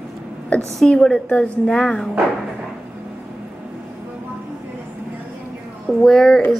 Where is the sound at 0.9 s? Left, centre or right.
Centre.